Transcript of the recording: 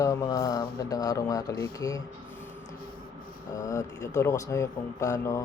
Mga magandang araw mga kaliki. At ituturo ko sa inyo kung paano.